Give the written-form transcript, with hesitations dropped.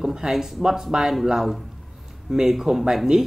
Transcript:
កំហែងស្បថស្បែនោះឡើយ។ មេឃុំបែបនេះ។